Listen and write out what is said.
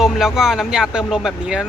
ลมแล้วก็น้ำยาเติมลมแบบนี้แล้ว